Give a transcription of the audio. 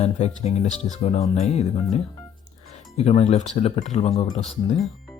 Manufacturing industries కూడా ఉన్నాయి. ఇదిగోండి, ఇక్కడ మనకి లెఫ్ట్ సైడ్లో పెట్రోల్ బంక్ ఒకటి వస్తుంది.